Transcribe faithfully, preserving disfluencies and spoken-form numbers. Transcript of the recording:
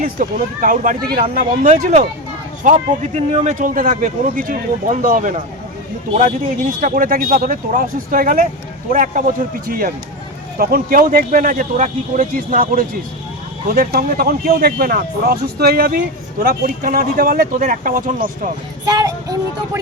তো কোনো কি কারোর বাড়িতে কি রান্না বন্ধ হয়েছিল? সব প্রকৃতির নিয়মে চলতে থাকবে, কোনো কিছু বন্ধ হবে না। কিন্তু তোরা যদি এই জিনিসটা করে থাকিস বা তোদের তোরা অসুস্থ হয়ে গেলে তোরা একটা বছর পিছিয়ে যাবি, তখন কেউ দেখবে না যে তোরা কি করেছিস না করেছিস। তোদের সঙ্গে তখন কেউ দেখবে না, তোরা অসুস্থ হয়ে যাবি, তোরা পরীক্ষা না দিতে পারলে তোদের একটা বছর নষ্ট হবে। স্যার, এমনিতেও।